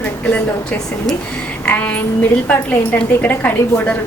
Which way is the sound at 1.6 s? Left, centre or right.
Centre.